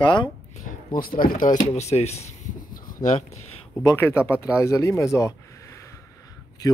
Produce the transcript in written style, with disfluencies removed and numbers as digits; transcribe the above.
Carro. Vou mostrar aqui atrás para vocês, né? O banco ele tá para trás ali, mas ó, que